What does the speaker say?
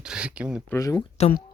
Трошки вони проживуть там.